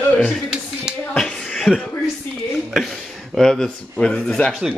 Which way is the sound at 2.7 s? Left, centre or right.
Centre.